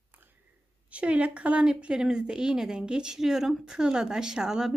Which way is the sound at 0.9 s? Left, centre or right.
Right.